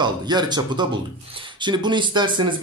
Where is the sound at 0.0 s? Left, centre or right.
Centre.